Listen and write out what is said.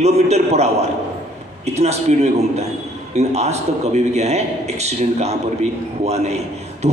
Kilometre per hour इतना speed में घूमता है, लेकिन आज तक कभी भी क्या है, एक्सीडेंट कहाँ पर भी हुआ नहीं। तो।